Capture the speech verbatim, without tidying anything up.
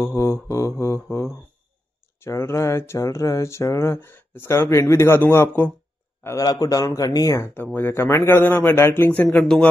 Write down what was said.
हो हो हो हो चल रहा है चल रहा है चल रहा है। इसका मैं प्रिंट भी दिखा दूंगा आपको। अगर आपको डाउनलोड करनी है तो मुझे कमेंट कर देना, मैं direct link send कर दूंगा।